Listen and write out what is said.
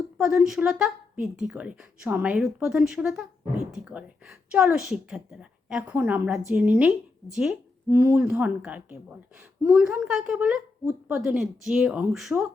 উৎপাদনশীলতা বৃদ্ধি করে, সময়ের উৎপাদনশীলতা বৃদ্ধি করে। চলো শিক্ষার্থীরা, এখন আমরা জেনে নেই যে মূলধন কাকে বলে। মূলধন কাকে বলে? উৎপাদনের যে অংশ।